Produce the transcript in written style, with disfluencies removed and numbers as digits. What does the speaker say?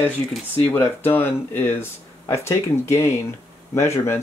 As you can see, what I've done is I've taken gain measurements.